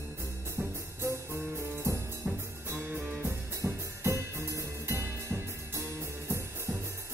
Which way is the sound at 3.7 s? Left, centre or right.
Right.